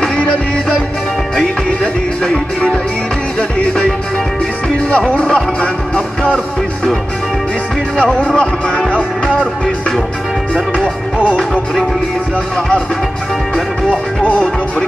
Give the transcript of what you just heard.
بسم الله الرحمن أفكار في الزر، بسم الله الرحمن أفكار في الزر، سنبوح فوق رئيس العرض، سنبوح فوق.